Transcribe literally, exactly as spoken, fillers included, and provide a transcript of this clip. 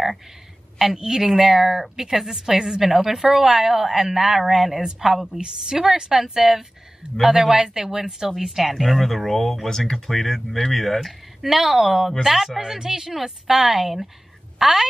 And eating there because this place has been open for a while and that rent is probably super expensive. Remember Otherwise, they wouldn't still be standing. Remember the roll wasn't completed? Maybe that. No, that presentation was fine. I